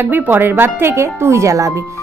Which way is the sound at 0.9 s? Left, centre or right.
Right.